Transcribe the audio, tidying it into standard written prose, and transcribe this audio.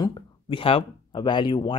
We have a value 1.